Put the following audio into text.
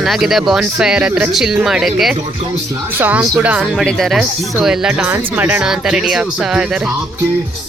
ಚೆನ್ನಾಗಿದೆ ಬಾನ್ ಫೈರ್ ಹತ್ರ ಚಿಲ್ ಮಾಡೋಕ್ಕೆ. ಸಾಂಗ್ ಕೂಡ ಆನ್ ಮಾಡಿದ್ದಾರೆ. ಸೊ ಎಲ್ಲ ಡಾನ್ಸ್ ಮಾಡೋಣ ಅಂತ ರೆಡಿ ಆಗ್ತಾ ಇದ್ದಾರೆ.